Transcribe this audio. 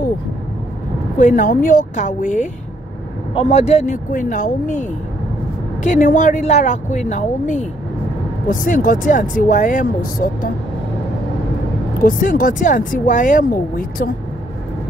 Queen Naomi ò kàwé, ọmọdé ni Queen Naomi. Kí ni wọ́n rí lára Queen Naomi? Kò sí nǹkan tí àǹtí wa ò sọ tán, kò sí nǹkan tí àǹtí wa ò wí tán.